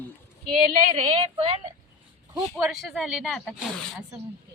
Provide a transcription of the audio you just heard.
केलंय रे, पण खूप वर्ष झाली ना आता करून, असं म्हणते.